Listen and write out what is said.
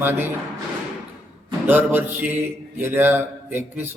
दरवर्षी गेल्या 21.